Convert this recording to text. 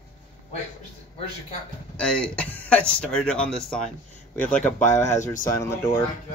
Wait, where's your countdown? I started it on the sign. We have like a biohazard sign on the door.